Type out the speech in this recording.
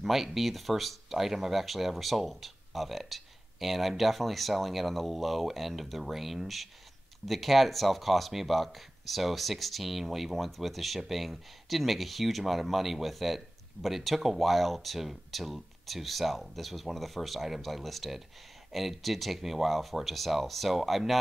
Might be the first item I've actually ever sold of it. And I'm definitely selling it on the low end of the range. The cat itself cost me $1, so 16, well, even with the shipping, didn't make a huge amount of money with it, but it took a while to sell. This was one of the first items I listed, and it did take me a while for it to sell. So I'm not